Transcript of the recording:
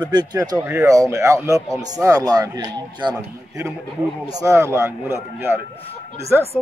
The big catch over here on the out and up on the sideline here. You kind of hit him with the move on the sideline, went up and got it. Is that